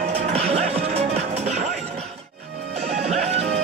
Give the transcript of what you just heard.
Left, right, left.